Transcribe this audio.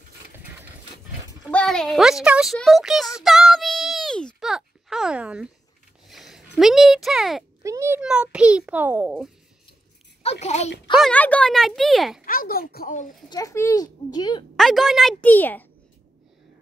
Let's tell spooky stories! But hold on. We need more people. Okay. Hold on, I got an idea. I'll go call Jeffrey. I got an idea.